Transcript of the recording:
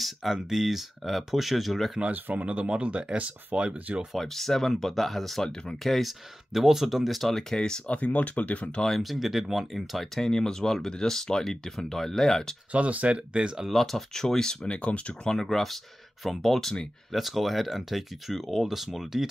And these pushers you'll recognize from another model, the S5057, but that has a slightly different case. They've also done this style of case, I think, multiple different times. I think they did one in titanium as well with a just slightly different dial layout. So as I said, there's a lot of choice when it comes to chronographs from Baltany. Let's go ahead and take you through all the smaller details.